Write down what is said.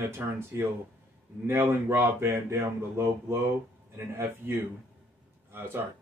Turns heel, nailing Rob Van Dam with a low blow and an FU. Sorry,